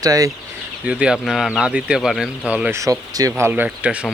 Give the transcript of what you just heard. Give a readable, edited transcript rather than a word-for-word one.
যদি আপনারা না দিতে পারেন তাহলে সবচেয়ে ভালো একটা।